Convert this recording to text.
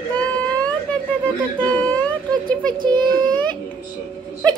Puci, puci.